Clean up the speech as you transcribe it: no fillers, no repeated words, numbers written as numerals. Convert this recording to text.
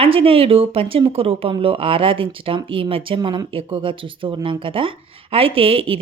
ఆంజనేయుడు పంచముఖ రూపంలో ఆరాధించటం ఈ మధ్య మనం ఎక్కువగా చూస్తూ ఉన్నాం కదా. అయితే ఇది